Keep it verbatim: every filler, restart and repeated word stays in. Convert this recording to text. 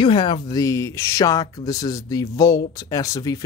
You have the Shock. This is the Volt S V.